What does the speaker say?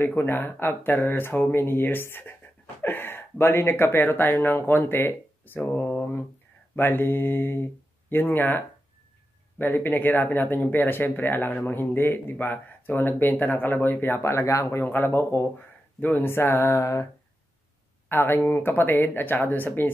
Ko na after so many years. Bali, nagkapera tayo ng konti. So, bali, yun nga. Bali, pinaghirapan natin yung pera. Siyempre, alam namang hindi, di ba? So, nagbenta ng kalabaw, yung pinapaalagaan ko yung kalabaw ko doon sa aking kapatid at saka doon sa pinsan.